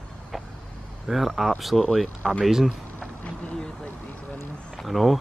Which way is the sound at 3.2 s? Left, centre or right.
Left.